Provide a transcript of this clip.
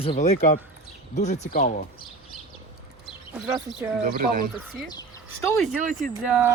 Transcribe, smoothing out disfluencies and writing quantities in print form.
Дуже велика, дуже цікаво. Добрый Здравствуйте, Павло день. Такси. Что вы сделаете для